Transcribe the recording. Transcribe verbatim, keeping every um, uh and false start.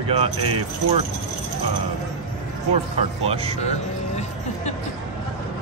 We got a four, uh, four card flush.